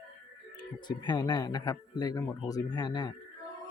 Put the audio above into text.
65 หน้านะครับ เลขทั้งหมด 65 หน้า